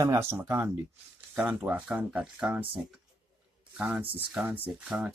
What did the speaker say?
Kamera sou mwen, 42, 43, 44, 45, 46, 47, 48.